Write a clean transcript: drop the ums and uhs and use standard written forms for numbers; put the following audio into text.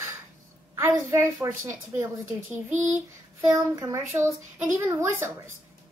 I was very fortunate to be able to do TV, film, commercials, and even voiceovers.